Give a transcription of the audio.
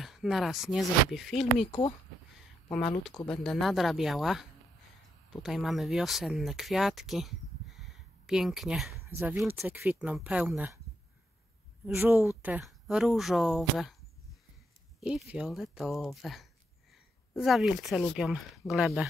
Na raz nie zrobię filmiku, pomalutku będę nadrabiała. Tutaj mamy wiosenne kwiatki. Pięknie zawilce kwitną, pełne. Żółte, różowe i fioletowe. Zawilce lubią glebę.